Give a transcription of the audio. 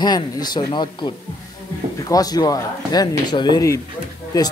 Hand is not good because your hand is a very